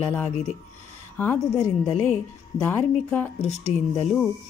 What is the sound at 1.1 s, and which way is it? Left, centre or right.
A woman's voice, centre.